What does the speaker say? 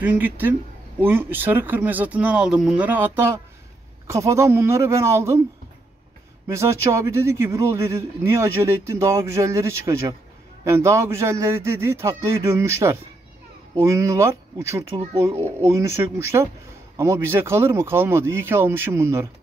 Dün gittim Sarıkır mezatından aldım bunları. Hatta kafadan bunları ben aldım. Mezatçı abi dedi ki Birol dedi niye acele ettin, daha güzelleri çıkacak. Yani daha güzelleri dedi, taklayı dönmüşler. Oyunlular uçurtulup oyunu sökmüşler. Ama bize kalır mı? Kalmadı. İyi ki almışım bunları.